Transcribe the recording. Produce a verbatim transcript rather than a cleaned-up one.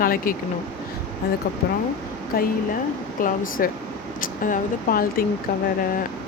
கலக்கிக்கணும். அதுக்கப்புறம் கையில் க்ளவுஸு, அதாவது பாலித்தீன் கவரு.